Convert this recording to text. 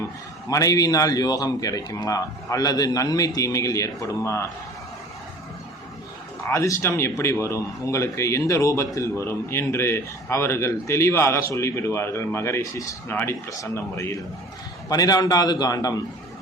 மனைவியினால் யோகம் கிடைக்குமா அல்லது நன்மை தீமைகள் ஏற்படுமா, அதிர்ஷ்டம் எப்படி வரும், உங்களுக்கு எந்த ரூபத்தில் வரும் என்று அவர்கள் தெளிவாக சொல்லிவிடுவார்கள் மகரிஷி நாடி பிரசன்ன முறையில். 12வது காண்டம்.